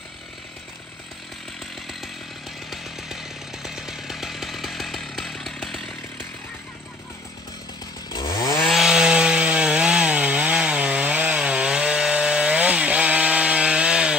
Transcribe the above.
(no speech)